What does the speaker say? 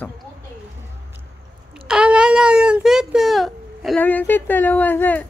A ver el avioncito. El avioncito lo voy a hacer.